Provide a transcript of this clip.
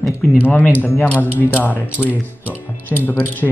E quindi nuovamente andiamo a svitare questo al 100%